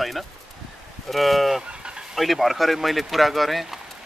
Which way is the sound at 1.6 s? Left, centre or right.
Right.